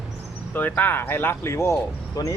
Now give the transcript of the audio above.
Toyota Hilux Revo ตัวนี้